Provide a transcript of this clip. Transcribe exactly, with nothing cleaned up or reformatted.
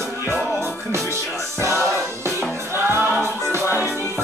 Your condition.